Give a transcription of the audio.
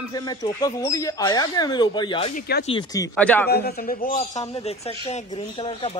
से मैं चौकस हूँ कि ये आया क्या मेरे ऊपर यार, ये क्या चीज थी। अच्छा वो आप सामने देख सकते हैं ग्रीन कलर का।